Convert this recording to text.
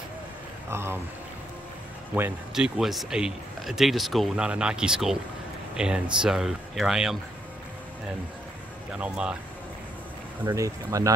When Duke was a Adidas school, not a Nike school. And so here I am, and got on my underneath, got my